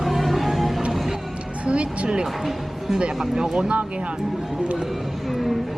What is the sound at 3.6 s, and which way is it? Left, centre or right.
Speech, right.